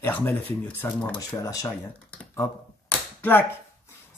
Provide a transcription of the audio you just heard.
Hermel, elle fait mieux que ça que moi. Moi, je fais à la chaille. Hein. Hop. Clac.